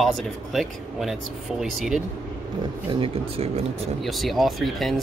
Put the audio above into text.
Positive click when it's fully seated. Yeah, and you can see when it's in. You'll see all three pins.